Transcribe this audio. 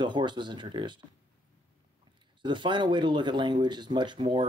The horse was introduced. So the final way to look at language is much more